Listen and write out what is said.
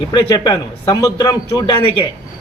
ఇప్పుడే చెప్పాను, సముద్రం చూడ్డానికే.